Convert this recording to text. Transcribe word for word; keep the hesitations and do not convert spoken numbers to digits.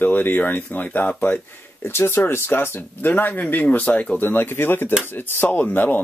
or anything like that, but it's just sort of disgusting. They're not even being recycled, and like if you look at this, it's solid metal.